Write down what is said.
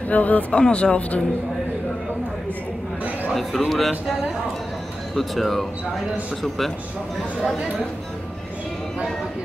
Wil het allemaal zelf doen. Even roeren. Goed zo. Pas op, hè.